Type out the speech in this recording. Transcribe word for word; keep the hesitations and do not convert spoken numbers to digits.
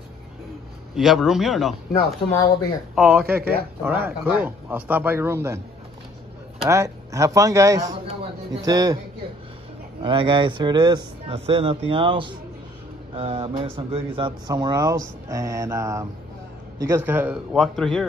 You have a room here or no? No, tomorrow we'll be here. Oh, okay, okay. All Yeah, tomorrow, come by. right, cool. I'll stop by your room then. All right, have fun, guys. Have a good one. You too. Thank you. All right, guys, here it is. That's it, nothing else. Uh, maybe some goodies out somewhere else. And um, you guys can walk through here.